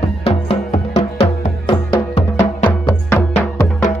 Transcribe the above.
(no speech)